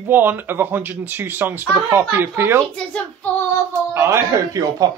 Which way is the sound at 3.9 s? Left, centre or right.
Right.